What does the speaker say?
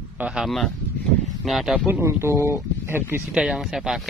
hama. Nah, adapun untuk herbisida yang saya pakai.